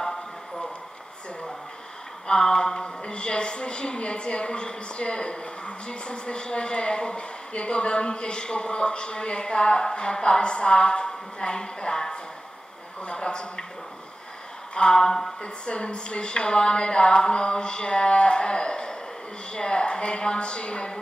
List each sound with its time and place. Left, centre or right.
2.2 s a woman's voice: left
14.7 s a sound: left
15.4 s a woman's voice: left